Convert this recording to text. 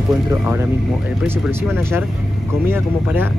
Encuentro ahora mismo el precio, pero sí van a hallar comida como para